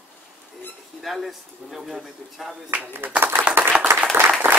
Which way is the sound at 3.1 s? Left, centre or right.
Right.